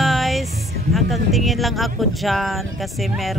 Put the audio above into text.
Guys, hanggang tingin lang ako dyan kasi meron.